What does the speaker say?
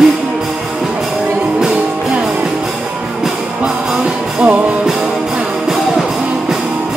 People falling down, falling all around.